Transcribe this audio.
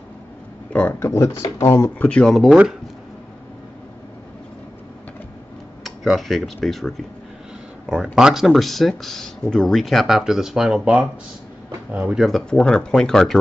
All right, a couple hits on, put you on the board. Josh Jacobs, base rookie. All right, box number 6. We'll do a recap after this final box. We do have the 400-point card to